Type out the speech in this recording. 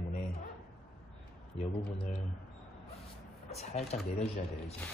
때문에 이 부분을 살짝 내려줘야 돼요. 이제.